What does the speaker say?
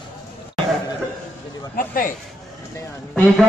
Ngerti. 3.